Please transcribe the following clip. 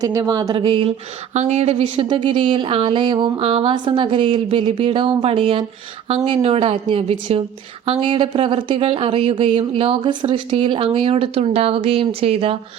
മാതൃകയിൽ അങ്ങയുടെ വിശുദ്ധഗിരിയിൽ ആലയവും ആവാസ നഗരിയിൽ ബലിപീഠവും പണിയാൻ അങ്ങ് എന്നോട് ആജ്ഞാപിച്ചു. അങ്ങയുടെ പ്രവൃത്തികൾ അറിയുകയും ലോകസൃഷ്ടിയിൽ അങ്ങയോടൊത്തുണ്ടാവുകയും ചെയ്ത